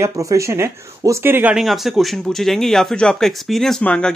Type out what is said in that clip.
Profession है उसके regarding आपसे क्वेश्चन पूछे जाएंगे, या फिर जो आपका एक्सपीरियंस मांगा।